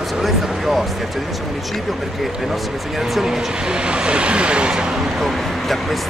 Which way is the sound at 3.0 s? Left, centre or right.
Centre.